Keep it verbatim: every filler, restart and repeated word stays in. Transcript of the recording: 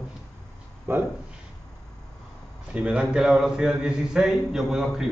¿Vale? Si me dan que la velocidad es dieciséis, yo puedo escribir.